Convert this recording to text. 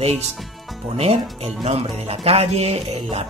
Podéis poner el nombre de la calle, la